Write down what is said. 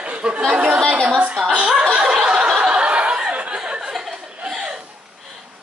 残業代出ますか？